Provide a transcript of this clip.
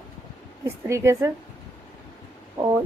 इस तरीके से। और।